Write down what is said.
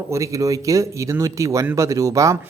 ഒരു കിലോയ്ക്ക് 209 രൂപ.